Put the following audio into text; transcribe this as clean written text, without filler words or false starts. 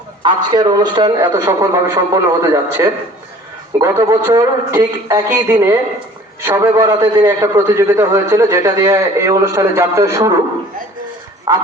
আজকের অনুষ্ঠান এত সফলভাবে সম্পন্ন হতে যাচ্ছে। গত বছর ঠিক একই দিনে শবে বরাতের দিনে একটা প্রতিযোগিতা হয়েছিল, যেটা দিয়ে এই অনুষ্ঠানের যাত্রা শুরু।